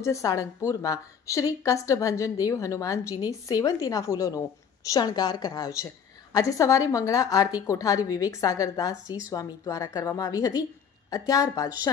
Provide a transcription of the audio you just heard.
સાળંગપુરમાં શ્રી કષ્ટભંજન દેવ હનુમાનજીને સેવંતીના ફૂલોનો શણગાર કરાયો છે. આજે સવારે મંગળા આરતી કોઠારી વિવેક સાગરદાસજી સ્વામી દ્વારા કરવામાં આવી હતી. ત્યારબાદ.